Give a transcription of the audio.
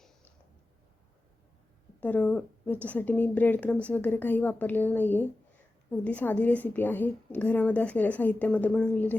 तर याच्यासाठी मी bread crumbs वगैरे काही वापरलेलं नाही आहे. अगदी साधी रेसिपी आहे, घरामध्ये असलेल्या साहित्यामध्ये बनवलेली.